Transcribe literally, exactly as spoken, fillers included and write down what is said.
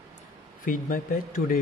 Feed my pet today.